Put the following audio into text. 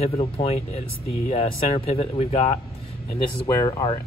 Pivotal point, it's the center pivot that we've got, and this is where our